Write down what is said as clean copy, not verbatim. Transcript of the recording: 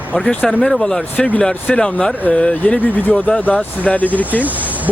Arkadaşlar merhabalar, sevgiler, selamlar. Yeni bir videoda daha sizlerle birlikteyim.